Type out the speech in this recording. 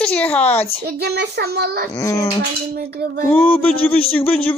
Chcesz jechać? Jedziemy samolocie, palimy grube. O, będzie wyścig, będzie.